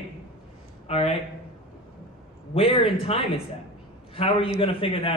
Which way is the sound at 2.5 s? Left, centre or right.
Left.